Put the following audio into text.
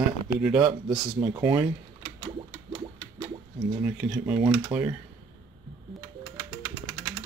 Boot it up. This is my coin. And then I can hit my one player.